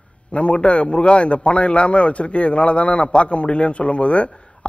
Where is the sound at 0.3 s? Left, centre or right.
Left.